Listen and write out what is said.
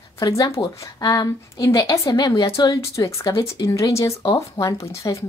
For example, in the SMM, we are told to excavate in ranges of 1.5